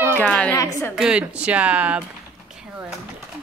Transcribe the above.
Got it. Good job. Kill him.